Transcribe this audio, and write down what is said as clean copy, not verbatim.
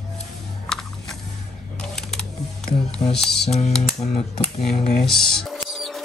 Kita pasang penutupnya guys.